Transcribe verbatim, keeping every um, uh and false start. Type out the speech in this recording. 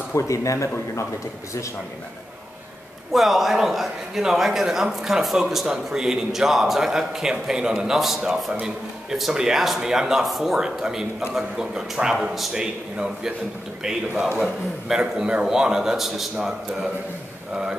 Support the amendment, or you're not going to take a position on the amendment? Well, I don't, I, you know, I get, I'm kind of focused on creating jobs. I, I've campaigned on enough stuff. I mean, if somebody asks me, I'm not for it. I mean, I'm not going to go travel the state, you know, and get into debate about what medical marijuana. That's just not, uh, uh,